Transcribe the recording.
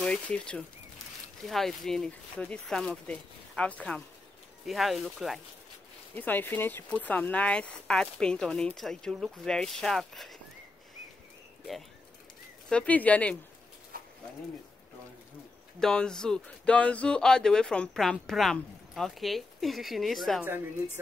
Decorative too. See how it's doing it. So this is some of the outcome. See how it look like. This one you finish, you put some nice art paint on it. It will look very sharp. Yeah. So please, your name? My name is Donzu. Donzu. Donzu, all the way from Pram Pram. Okay. If you need some.